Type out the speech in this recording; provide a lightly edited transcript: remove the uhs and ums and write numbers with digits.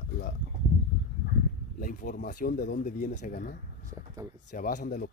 La información de dónde viene ese ganado. Exactamente. Se basan de lo